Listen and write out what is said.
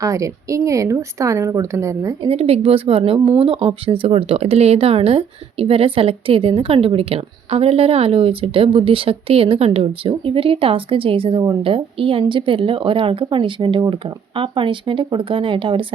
ആര്യൻ. ഇങ്ങനെയായിരുന്നു സ്ഥാനങ്ങൾ കൊടുത്തിട്ടുണ്ടായിരുന്നത്. എന്നിട്ട് ബിഗ് ബോസ് പറഞ്ഞു 3 ഓപ്ഷൻസ് കൊടുത്തു, ഇതിലേതാണ് ഇവരെ സെലക്ട് ചെയ്തതെന്ന് കണ്ടുപിടിക്കണം. അവരെല്ലാവരും ആലോചിച്ചിട്ട് ബുദ്ധിശക്തി എന്ന് കണ്ടുപിടിച്ചു. ഇവർ ഈ ടാസ്ക് ചെയ്തത് കൊണ്ട് ഈ 5 പേരിൽ ഒരാൾക്ക് പണിഷ്മെൻറ്റ് കൊടുക്കണം. ആ പണിഷ്മെൻറ്റ് കൊടുക്കാനായിട്ട് അവർ